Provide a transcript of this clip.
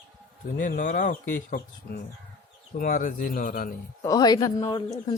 তুমি নড়াও কি শব্দ শুনবো, তোমার যে নড়ানি। ওই না নড়লে।